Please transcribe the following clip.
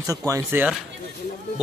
सा कॉइन्स है यार।